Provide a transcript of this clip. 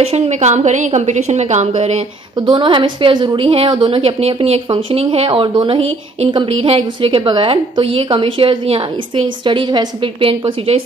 में काम कर रहे हैं या कंप्यूटेशन में काम कर रहे हैं। तो दोनों हेमिस्फीयर ज़रूरी हैं और दोनों की अपनी अपनी एक फंक्शनिंग है और दोनों ही इनकम्प्लीट हैं एक दूसरे के बगैर। तो ये कमिश्चर्स या इसकी स्टडी जो है split brain procedure.